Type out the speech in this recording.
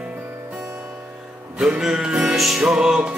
Dönüş yok.